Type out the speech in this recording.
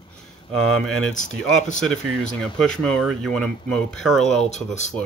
And it's the opposite if you're using a push mower. You want to mow parallel to the slope.